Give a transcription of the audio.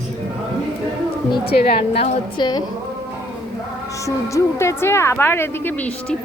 নিচে রান্না হচ্ছে, সূর্য উঠেছে, আবার এদিকে বৃষ্টি।